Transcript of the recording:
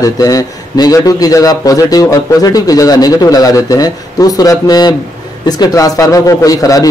देते हैं, नेगेटिव की जगह पॉजिटिव और पॉजिटिव की जगह नेगेटिव लगा देते हैं, तो उस सूरत में इसके ट्रांसफार्मर को कोई खराबी।